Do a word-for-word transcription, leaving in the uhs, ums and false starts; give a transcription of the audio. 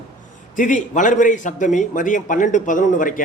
திதி வளர்பிறை சப்தமி மதியம் பன்னெண்டு பதினொன்று வரைக்கும்.